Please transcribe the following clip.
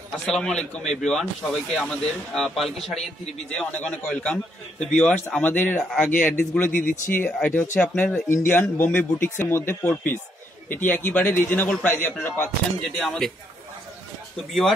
আসসালামু আলাইকুম এভরিওয়ান, সবাইকে আমাদের পালকি শাড়ি এন্ড থ্রি পিসে অনেক অনেক welcome. তো ভিউয়ার্স, আমাদের আগে অ্যাড্রেসগুলো দিয়ে দিচ্ছি। এটা হচ্ছে আপনার ইন্ডিয়ান বোম্বে বুটিক্সের মধ্যে 4 পিস। এটি একেবারে রিজনেবল প্রাইসে আপনারা পাচ্ছেন, যেটি আমাদের। তো ভিউয়ার্স।